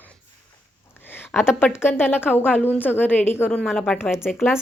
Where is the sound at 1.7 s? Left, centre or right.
Left.